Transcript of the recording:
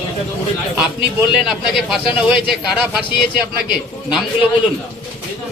আপনি বললেন আপনাকে ফাঁসানো হয়েছে, কারা ফাঁসিয়েছে আপনাকে? নামগুলো বলুন।